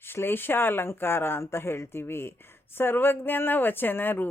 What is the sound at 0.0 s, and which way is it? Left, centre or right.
Speech, left.